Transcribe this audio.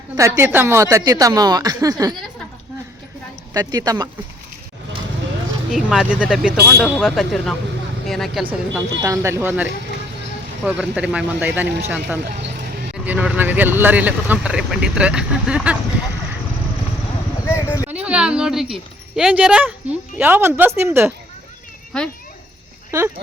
ತತ್ತಿ ತಮ್ಮವ, ತತ್ತಿ ತಮ್ಮವ, ತತ್ತಿ ತಮ್ಮ. ಈಗ ಮಾದ್ಲಿದ ಡಬ್ಬಿ ತೊಗೊಂಡು ಹೋಗಕತ್ತೀರಿ ನಾವು. ಏನೋ ಕೆಲಸದಿಂದ ನಮ್ಮ ಸುಲ್ತಾನಂದಲ್ಲಿ ಹೋದ್ನರಿ. ಹೋಗಿ ಬರ್ತಾರಿ ಮಾಯಿ ಒಂದು 5 ನಿಮಿಷ ಅಂತಂದು. ಬಂದೀವಿ ನೋಡ್ರಿ ನಾವೀಗ. ಎಲ್ಲರೂ ಇಲ್ಲೇ ಕುತ್ಕೊಂಡ್ರಿ ಪಂಡಿತ್ರು. ನೋಡ್ರಿ. ಏನ್ ಜರ, ಯಾವ ಒಂದು ಬಸ್ ನಿಮ್ದು?